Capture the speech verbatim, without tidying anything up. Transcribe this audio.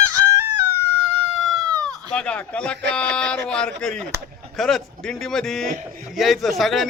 बघा, कलाकार वारकरी. खरंच दिंडीमध्ये यायचं सगळ्यांनी.